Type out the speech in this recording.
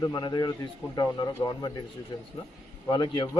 మన దగ్గర తీసుకుంటా ఉన్నారో గవర్నమెంట్ ఇన్స్టిట్యూషన్స్లో వాళ్ళకి.